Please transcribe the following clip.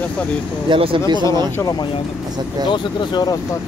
Ya está listo. Ya los empiezan a las 8 de la mañana. A sacar. 12, 13 horas está.